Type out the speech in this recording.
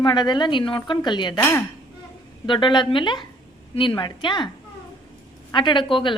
ಮಾಡೋದೆಲ್ಲ ನೀನು ನೋಡ್ಕೊಂಡು ಕಲಿಯೋದಾ? ದೊಡ್ಡೋಳಾದ್ಮೇಲೆ ನೀನು ಮಾಡ್ತೀಯಾ? ಆಟಾಡಕ್ಕೆ ಹೋಗಲ್ವಾ?